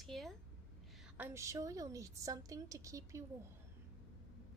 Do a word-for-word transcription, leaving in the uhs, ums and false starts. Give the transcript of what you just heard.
Here. I'm sure you'll need something to keep you warm.